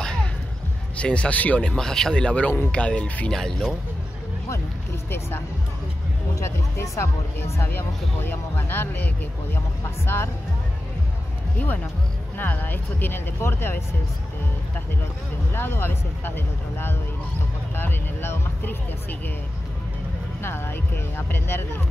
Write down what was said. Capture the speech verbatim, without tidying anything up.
Sensaciones, más allá de la bronca del final, ¿no? Bueno, tristeza, mucha tristeza porque sabíamos que podíamos ganarle, que podíamos pasar. Y bueno, nada, esto tiene el deporte, a veces eh, estás del otro, de un lado, a veces estás del otro lado y nos tocó estar en el lado más triste, así que nada, hay que aprender de esto.